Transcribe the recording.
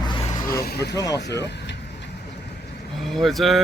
몇 킬로 남았어요? 이제.